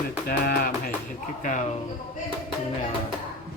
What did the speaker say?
จ้า ให้เฮ็ดคือเก่า คุณแม่ว่า